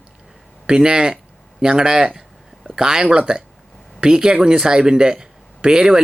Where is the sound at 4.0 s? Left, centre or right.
Centre.